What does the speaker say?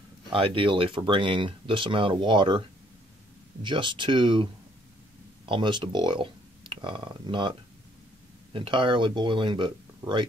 Ideally for bringing this amount of water just to almost a boil. Not entirely boiling, but right